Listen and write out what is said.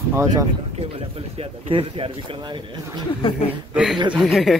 हाँ चल। के बोला पुलिस यार, के? यार बिकण लाग रहे हैं।